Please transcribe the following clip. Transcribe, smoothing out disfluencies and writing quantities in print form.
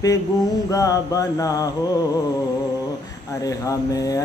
पे गूंगा बना हो। अरे हमें।